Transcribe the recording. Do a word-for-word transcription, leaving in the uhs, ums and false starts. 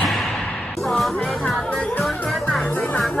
黑糖珍珠鲜奶非常。